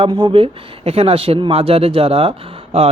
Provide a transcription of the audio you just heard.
হবে। এখানে আসেন মাজারে যারা।